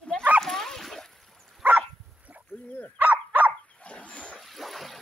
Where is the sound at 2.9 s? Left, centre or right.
Right.